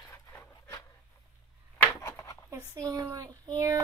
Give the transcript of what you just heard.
You see him right here.